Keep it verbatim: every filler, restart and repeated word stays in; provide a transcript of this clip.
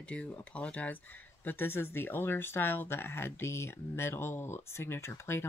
I do apologize, but this is the older style that had the metal signature plate.